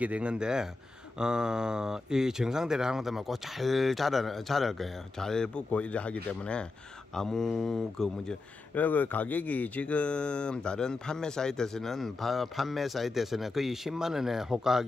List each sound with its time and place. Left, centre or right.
0.0 s speech: centre